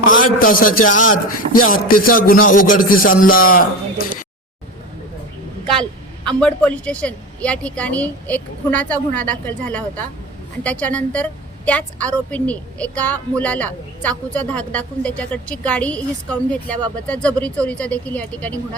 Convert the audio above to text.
8 तासाच्या आत या हत्येचा गुन्हा उघडकीस आणला. काल अंबड पोलीस स्टेशन या ठिकाणी एक खुनाचा गुन्हा दाखल झाला होता आणि त्याच्यानंतर त्याच आरोपींनी एका मुलाला चाकूचा धाक दाखवून त्याच्याकडची गाडी हिसकावून घेतल्याबाबतचा जबरी चोरीचा देखील या ठिकाणी गुन्हा.